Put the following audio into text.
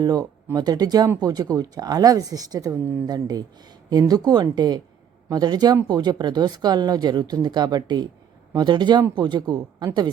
మొదటి జాము పూజకు చాలా విశిష్టత ఉందండి. ఎందుకు అంటే మొదటి జాము పూజ ప్రదోషకాలంలో జరుగుతుంది కాబట్టి మొదటి జాము పూజకు అంత.